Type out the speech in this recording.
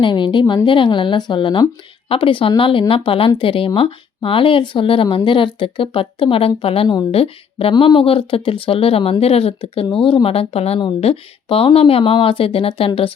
வேண்டி மந்திரங்களெல்லாம் சொல்லணும். அப்படி சொன்னால் என்ன பலன் தெரியுமா? மாலையில் சொல்லுற மந்திரத்துக்கு 10 மடங்கு பலன் உண்டு. பிரம்ம முகூர்த்தத்தில் சொல்லுற மந்திரத்துக்கு 100 மடங்கு பலன் உண்டு. பௌர்ணமி அமாவாசை தினத்தன்று.